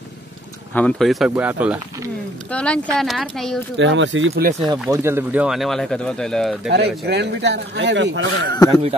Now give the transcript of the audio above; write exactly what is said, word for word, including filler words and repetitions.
हमन थोड़ी सकबो यार तोला। तोलन चनार था यूट्यूब। तो हमर सीजी फुले से बहुत जल्द वीडियो आने वाला है कदवा तो देख। अरे ग्रैंड बीटा है अभी। ग्रैंड।